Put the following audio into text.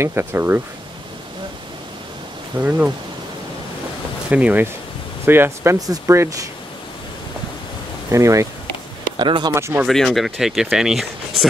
Think that's a roof. I don't know. Anyways, so yeah, Spences Bridge. Anyway, I don't know how much more video I'm going to take, if any. So.